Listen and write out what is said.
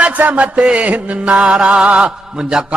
ڇا مٿي هن نعرا. منهنجا.